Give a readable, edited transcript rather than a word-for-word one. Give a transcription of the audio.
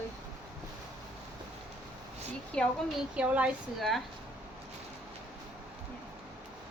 สีเขียวก็มีเขียวลายเสือ